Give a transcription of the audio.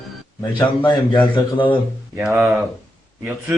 Mekandayım, gel takılalım. Ya yatıyorum.